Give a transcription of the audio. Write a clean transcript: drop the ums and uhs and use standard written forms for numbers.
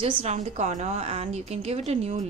Just round the corner, and you can give it a new